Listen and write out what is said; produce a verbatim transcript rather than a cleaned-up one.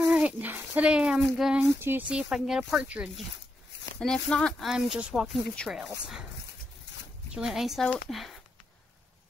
Alright, today I'm going to see if I can get a partridge. And if not, I'm just walking the trails. It's really nice out.